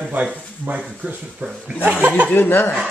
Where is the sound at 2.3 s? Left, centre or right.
Left.